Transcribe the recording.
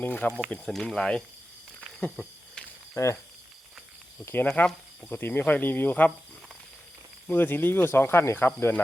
นึงครับว่าเป็นสนิมหลาย เอ้อ โอเคนะครับ ปกติไม่ค่อยรีวิวครับ มือที่รีวิวสองขั้นนี่ครับเดือนหน้า